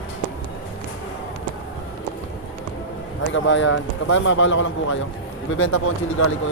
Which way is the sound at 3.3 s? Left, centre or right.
Left.